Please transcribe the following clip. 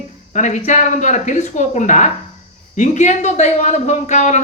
తన విచారణ ద్వారా తెలుసుకోకుండా ఇంకేందో దైవానుభవం కావాలని.